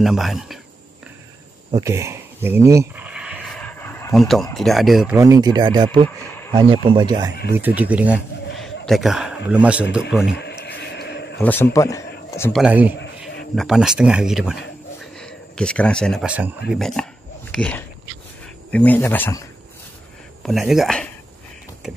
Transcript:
Penambahan. Okey, yang ini montong, tidak ada pruning, tidak ada apa, hanya pembajaan. Begitu juga dengan teka, belum masuk untuk pruning. Kalau sempat, tak sempat lah hari ni. Dah panas tengah hari depan. Okey, sekarang saya nak pasang mat. Okey, mat dah pasang. Penat juga. Tapi